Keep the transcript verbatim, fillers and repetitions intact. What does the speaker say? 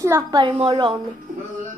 Lappar imorgon.